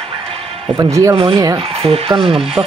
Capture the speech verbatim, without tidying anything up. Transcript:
OpenGL maunya ya. Vulkan ngebug.